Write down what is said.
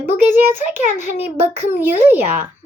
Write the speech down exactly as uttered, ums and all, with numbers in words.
Bu gece yatarken hani bakım yağı ya.